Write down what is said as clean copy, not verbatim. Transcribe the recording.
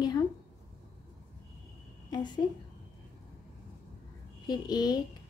हम ऐसे, फिर 1।